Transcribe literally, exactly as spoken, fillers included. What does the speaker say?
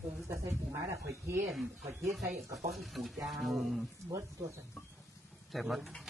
เออจะใส่ปูม้าน่ะข่อยเทนข่อยเทใส่กระป๋องอีปูเจ้า อืม เบิดตัวสั่น ใส่หมด